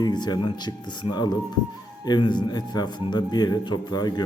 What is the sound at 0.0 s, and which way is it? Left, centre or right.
Speech, centre.